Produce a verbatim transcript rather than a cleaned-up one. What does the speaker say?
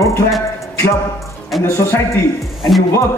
Rotaract Club and the society, and you work.